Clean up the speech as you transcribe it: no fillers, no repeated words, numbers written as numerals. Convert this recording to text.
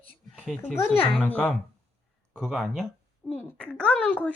KTX 그거는 장난감? 그거 아니야? 응, 그거는.